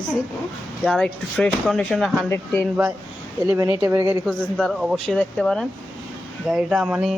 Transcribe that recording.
যারা একটু ফ্রেশ কন্ডিশনে 110 বা 11 এই টাইপের গাড়ি খুঁজতেছেন, তারা অবশ্যই দেখতে পারেন গাড়িটা। মানে।